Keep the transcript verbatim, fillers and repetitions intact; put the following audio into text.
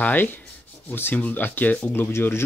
O símbolo aqui é o Globo de Ouro de